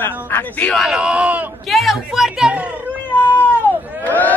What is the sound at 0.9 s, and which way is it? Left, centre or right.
Speech, centre.